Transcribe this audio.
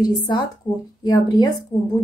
Пересадку и обрезку.